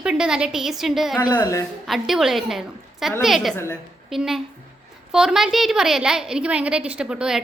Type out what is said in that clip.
ഉണ്ട്, നല്ല ടേസ്റ്റ് ഉണ്ട്. നല്ലതല്ലേ? അടിപൊളിയായിട്ടുണ്ടായിരുന്നു സത്യമായിട്ട്. പിന്നെ ഫോർമാലിറ്റി ആയിട്ട് പറയല്ല, എനിക്ക് ഭയങ്കരമായിട്ട് ഇഷ്ടപ്പെട്ടു.